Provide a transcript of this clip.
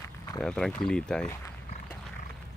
Tranquilita ahí.